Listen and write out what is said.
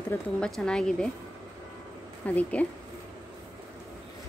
ತುಂಬ ಚೆನ್ನಾಗಿದೆ. ಅದಕ್ಕೆ.